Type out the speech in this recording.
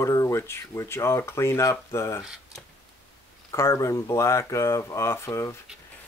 Which I'll clean up the carbon black off of.